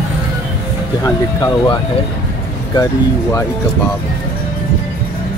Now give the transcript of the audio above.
जहाँ लिखा हुआ है करी वाई कबाब।